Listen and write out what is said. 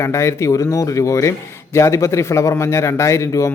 2100 രൂപ വരെയും, ജാതിപത്രി ഫ്ലവർ മഞ്ഞ 2000 രൂപ.